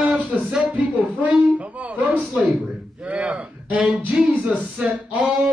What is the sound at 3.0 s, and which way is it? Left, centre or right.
Speech, centre.